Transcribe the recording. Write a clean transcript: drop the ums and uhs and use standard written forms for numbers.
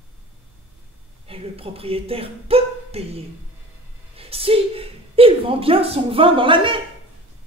Et le propriétaire peut payer si il vend bien son vin dans l'année.